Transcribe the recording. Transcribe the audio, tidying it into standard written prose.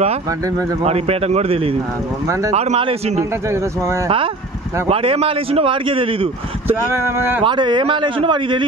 వాడి పీఠం కూడా తెలియదు. వాడు మాలేసిండు. వాడు ఏం మాలేసిండో వాడికే తెలీదు. వాడు ఏం మాలేసిండో వాడికి తెలియదు.